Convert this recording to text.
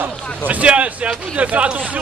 C'est à vous de faire attention.